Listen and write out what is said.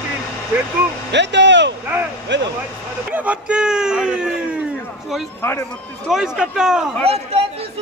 32 24 24 कट्टा।